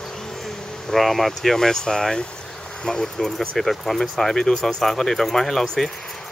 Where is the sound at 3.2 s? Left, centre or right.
Centre.